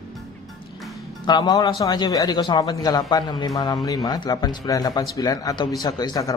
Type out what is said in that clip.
Kalau mau langsung aja WA di 0838 6565 8989 atau bisa ke Instagram.